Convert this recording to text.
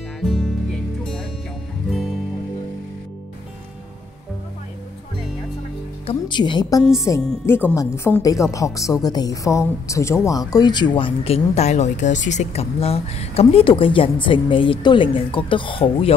咁住喺檳城呢個民風比較樸素嘅地方，除咗話居住環境帶來嘅舒適感啦，咁呢度嘅人情味亦都令人覺得好有。